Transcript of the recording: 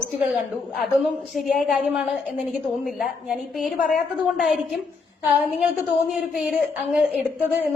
പോസ്റ്റുകൾ കണ്ടു. അതൊന്നും ശരിയായ കാര്യമാണ് എന്നെനിക്ക് തോന്നുന്നില്ല. ഞാൻ ഈ പേര് പറയാത്തത് കൊണ്ടായിരിക്കും നിങ്ങൾക്ക് തോന്നിയൊരു പേര് അങ്ങ് എടുത്തത് എന്ന്.